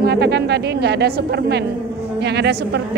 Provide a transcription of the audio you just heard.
Mengatakan tadi nggak ada Superman, yang ada super.